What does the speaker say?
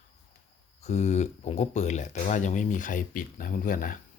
คือผมก็เปิดแหละ แต่ว่ายังไม่มีใครปิดนะเพื่อนๆนะ